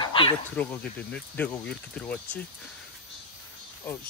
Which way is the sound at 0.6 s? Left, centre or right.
Centre.